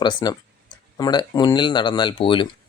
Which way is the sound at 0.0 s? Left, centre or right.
Centre.